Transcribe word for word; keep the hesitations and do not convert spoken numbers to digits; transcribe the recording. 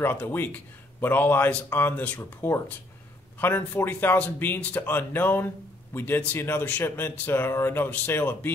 Throughout the week, but all eyes on this report. one hundred forty thousand beans to unknown. We did see another shipment uh, or another sale of beans.